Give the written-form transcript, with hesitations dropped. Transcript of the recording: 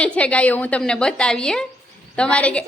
છે ગાયો, હું તમને બતાવીએ. તમારે.